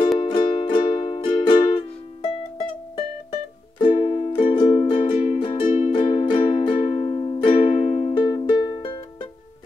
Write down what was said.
(no speech)